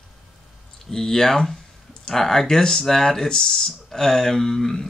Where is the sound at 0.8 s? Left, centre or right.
Centre.